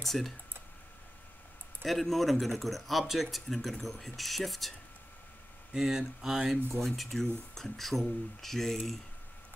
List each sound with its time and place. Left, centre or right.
0.0 s speech: centre
1.9 s speech: centre
5.7 s speech: centre
6.8 s speech: centre